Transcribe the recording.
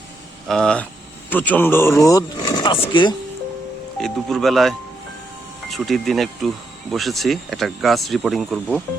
প্রচণ্ড রোদ আজকে। এই দুপুরবেলায় ছুটির দিন একটু বসেছি, একটা গাছ রিপোর্টিং করব।